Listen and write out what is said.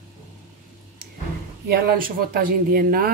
يلا نشوفوا الطاجين ديالنا.